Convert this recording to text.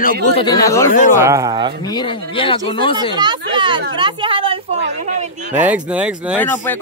Gusto tiene Adolfo. Ajá. Miren, bien la conoce. Gracias, gracias, Adolfo. Dios lo bendiga. Next, next, next. Bueno, pues.